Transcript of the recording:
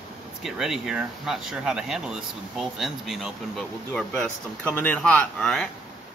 Let's get ready here. I'm not sure how to handle this with both ends being open, but we'll do our best. I'm coming in hot, all right?